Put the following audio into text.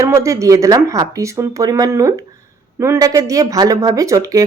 এর মধ্যে দিয়ে দিলাম হাফ টিস্পুন পরিমাণ নুন। নুনটাকে দিয়ে ভালোভাবে চটকে।